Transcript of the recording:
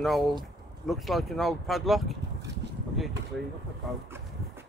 An old, looks like an old padlock. I need to clean up the phone.